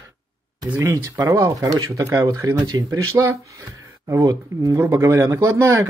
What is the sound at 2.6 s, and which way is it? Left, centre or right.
Speech, right.